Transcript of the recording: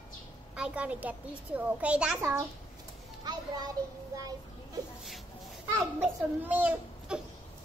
I gotta get these two. Okay, that's all. I brought it, you guys. Hi, Mr. Man.